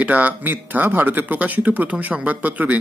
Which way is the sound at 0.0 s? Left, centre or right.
Right.